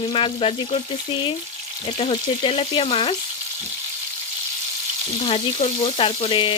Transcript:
আমি মাছ ভাজি করতেছি, এটা হচ্ছে তেলাপিয়া মাছ ভাজি করব, তারপরে।